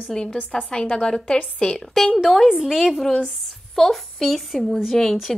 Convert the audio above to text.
Os livros, tá saindo agora o terceiro. Tem dois livros fofíssimos, gente.